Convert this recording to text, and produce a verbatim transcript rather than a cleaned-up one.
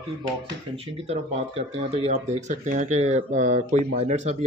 Box की finishing की तरफ बात करते हैं तो ये आप देख सकते हैं कि कोई माइनर सा भी।